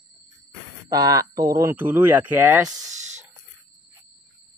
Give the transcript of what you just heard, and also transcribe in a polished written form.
Tak turun dulu ya guys.